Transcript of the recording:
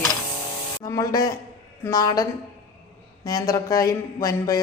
നമ്മളുടെ നാടൻ നേന്ത്രക്കായും വൻപയറും.